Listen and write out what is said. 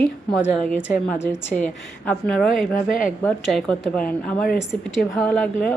মজা লেগেছে মাঝের চেয়ে। আপনারাও এইভাবে একবার ট্রাই করতে পারেন। আমার রেসিপিটি ভালো লাগলে।